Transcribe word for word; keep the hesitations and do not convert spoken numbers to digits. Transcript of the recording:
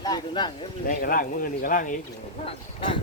ล่าง แม่ก็ล่างมือนี่ก็ล่างอีก